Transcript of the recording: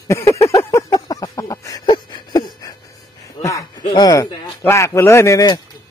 ลาก เออ ลากไปเลยนี่